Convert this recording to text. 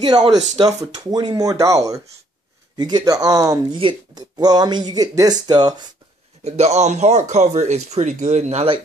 Get all this stuff for 20 more dollars. You get the you get this stuff. The hardcover is pretty good, and I like.